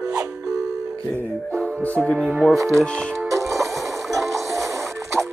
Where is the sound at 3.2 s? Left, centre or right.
Right.